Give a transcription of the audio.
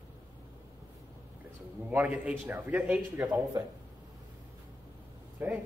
Okay, so we want to get h now. If we get h, we got the whole thing. Okay,